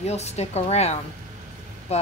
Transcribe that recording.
You'll stick around.